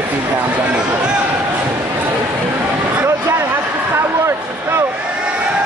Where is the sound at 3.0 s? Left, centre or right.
Right.